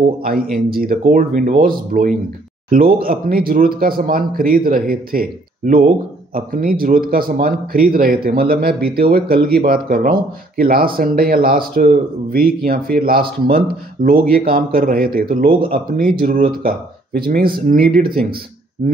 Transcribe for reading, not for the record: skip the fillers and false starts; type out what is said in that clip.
I N G, the cold wind was blowing. लोग अपनी जरूरत का सामान खरीद रहे थे। लोग अपनी जरूरत का सामान खरीद रहे थे, मतलब मैं बीते हुए कल की बात कर रहा हूं कि लास्ट संडे या लास्ट वीक या फिर लास्ट मंथ लोग ये काम कर रहे थे। तो लोग अपनी जरूरत का, which means needed things.